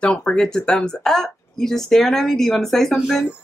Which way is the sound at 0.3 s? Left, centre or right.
Centre.